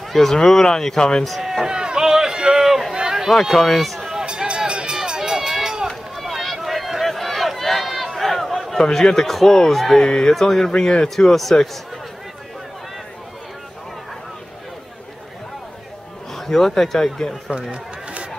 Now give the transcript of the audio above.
You guys are moving on you, Cummings. Come on, Cummings. Cummings, you're going to have to close, baby. It's only going to bring you in at 2:06. You let that guy get in front of you.